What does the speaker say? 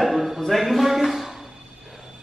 Was that you, Marcus?